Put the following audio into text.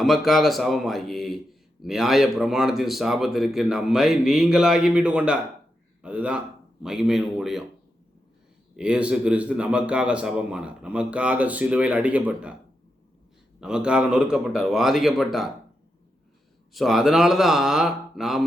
நமக்காக சாபமாகி நியாய பிரமாணத்தின் சாபத்திற்கு நம்மை நீங்களாகி மீட்டு கொண்டார். அதுதான் மகிமையின் ஊழியம். இயேசு கிறிஸ்து நமக்காக சாபமானார், நமக்காக சிலுவையில் அடிக்கப்பட்டார், நமக்காக நொறுக்கப்பட்டார், வாதிக்கப்பட்டார். ஸோ அதனால தான் நாம்.